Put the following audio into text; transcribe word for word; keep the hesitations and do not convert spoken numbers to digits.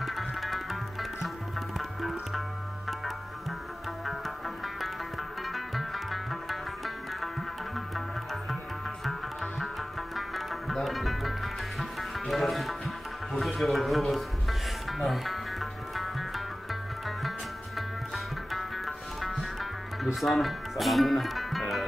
دوستانو سلامونه.